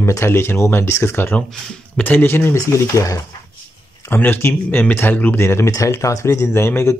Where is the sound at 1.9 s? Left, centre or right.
Left.